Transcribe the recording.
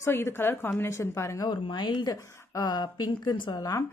So இது colour combination பாருங்கள், ஒரு மைல்டு பிங்க்குன்னு சொல்லலாம்.